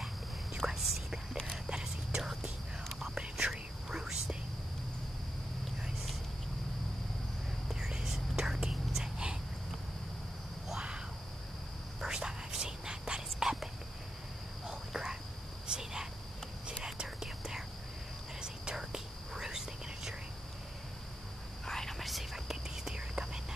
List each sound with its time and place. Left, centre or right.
0.6 s whispering: centre
7.9 s whispering: centre
9.0 s a sound: centre
10.7 s cricket: right
12.0 s whispering: centre
14.7 s cricket: centre
16.6 s whispering: right
17.2 s whispering: centre
21.6 s whispering: centre
21.9 s whispering: centre
22.5 s whispering: centre